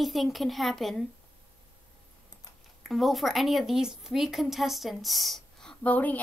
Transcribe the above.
Anything can happen. Vote for any of these three contestants. Voting.